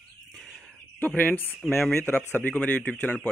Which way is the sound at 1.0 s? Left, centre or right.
Left.